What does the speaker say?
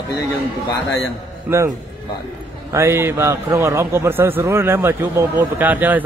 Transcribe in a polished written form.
ពេលយើងពិបាកដែរចឹង ហ្នឹង បាទ ហើយបាទក្នុងអារម្មណ៍ក៏មិនសូវស្រួលណាមកជួបបងប្អូនបង្កើតចឹងហើយ។